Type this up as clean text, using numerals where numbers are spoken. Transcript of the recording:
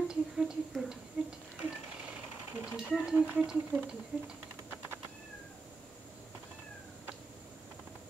Pretty, pretty, pretty, pretty, pretty, pretty, pretty, pretty, pretty, pretty.